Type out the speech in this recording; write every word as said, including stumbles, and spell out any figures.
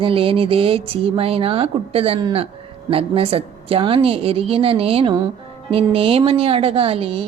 లేనిదే చీమైనా కుట్టదన్న నగ్న సత్యాన్ని ఎరిగిన నేను నిన్నేమని అడగాలి?